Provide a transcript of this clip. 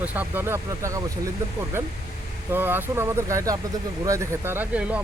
সাবধানে আপনার টাকা পয়সা লেনদেন করবেন। তো আসুন আমাদের গাড়িটা আপনাদেরকে ঘুরাই দেখে। তার আগে হলো।